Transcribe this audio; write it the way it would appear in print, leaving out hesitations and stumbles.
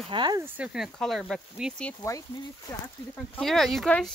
Has a certain color, but we see it white. Maybe it's actually different color. Yeah, you guys.